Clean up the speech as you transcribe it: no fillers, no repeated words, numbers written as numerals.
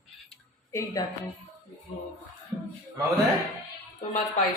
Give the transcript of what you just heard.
এই দেখো ভোগ। তোমার পায়েস।